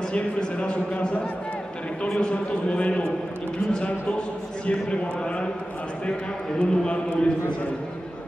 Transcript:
Siempre será su casa. Territorio Santos Modelo y Club Santos siempre guardarán a Azteca en un lugar muy especial.